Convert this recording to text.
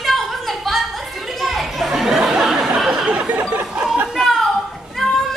No, wasn't it fun? Let's do it again. Oh no! No,